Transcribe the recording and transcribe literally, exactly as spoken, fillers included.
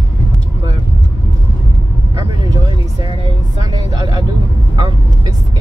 But I've been enjoying these Saturdays. Sundays, I, I do, um, it's.